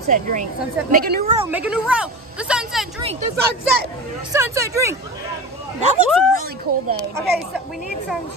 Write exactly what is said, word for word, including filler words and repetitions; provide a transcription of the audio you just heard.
Sunset drink. Sunset. Make a new row. Make a new row. The sunset drink. The sunset. Sunset drink. That looks really cool though. Okay, so we need some.